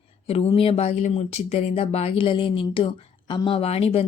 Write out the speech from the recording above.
ರೂಮಿನ ಬಾಗಿಲು ಮುಚ್ಚಿದ್ದರಿಂದ ಬಾಗಿಲಲ್ಲೇ ನಿಂತು, ಅಮ್ಮ ವಾಣಿ.